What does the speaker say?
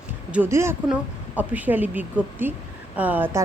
যদিও এখনও অফিসিয়ালি বিজ্ঞপ্তি তারা।